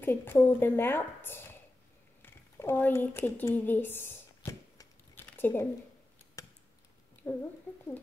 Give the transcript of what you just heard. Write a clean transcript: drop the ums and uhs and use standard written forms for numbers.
Could pull them out, or you could do this to them. Oh, what happened?